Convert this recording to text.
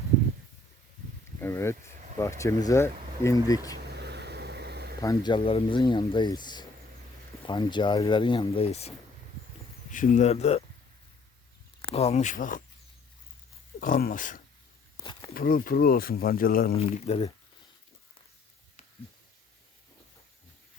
Evet, bahçemize indik. Pancarlarımızın yanındayız. Pancarilerin yanındayız. Şunlar da kalmış bak. Kalmasın. Pırıl pırıl olsun pancarlarımızın dipleri.